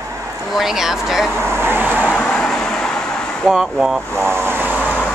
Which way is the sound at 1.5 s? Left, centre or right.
Right.